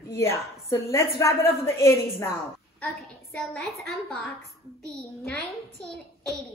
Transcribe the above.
Yeah, so let's wrap it up for the 80s now. Okay, so let's unbox the 1980s.